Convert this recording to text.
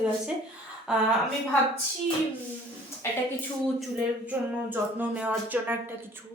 গেছে। আমি ভাবছি একটা কিছু চুলের জন্য যত্ন নেওয়ার জন্য একটা কিছু।